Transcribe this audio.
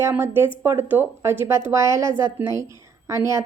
यामध्येच पडतो, अजिबात वायाला जात नाही. आणि आता.